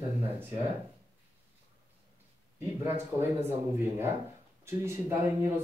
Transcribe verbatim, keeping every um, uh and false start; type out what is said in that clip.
Internecie i brać kolejne zamówienia, czyli się dalej nie